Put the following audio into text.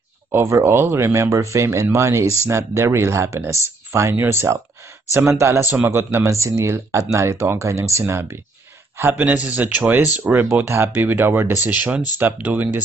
Overall, remember, fame and money is not the real happiness. Find yourself. Samantala, sumagot naman si Neil at narito ang kanyang sinabi. Happiness is a choice. We're both happy with our decision. Stop doing this.